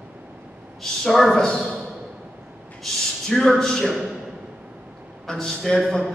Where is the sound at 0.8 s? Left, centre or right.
Centre.